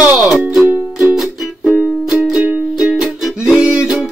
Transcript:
Li.